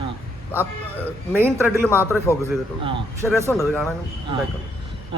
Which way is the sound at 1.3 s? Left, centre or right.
Centre.